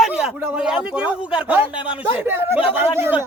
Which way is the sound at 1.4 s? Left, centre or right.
Right.